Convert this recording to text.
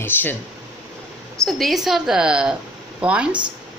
So these are the points.